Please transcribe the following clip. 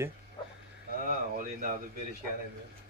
Ha, olinglar deb berishgan edi.